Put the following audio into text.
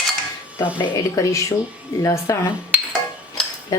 તો આપણે એડ કરીશું લસણ.